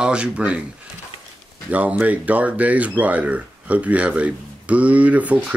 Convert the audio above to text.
You bring. Y'all make dark days brighter. Hope you have a beautiful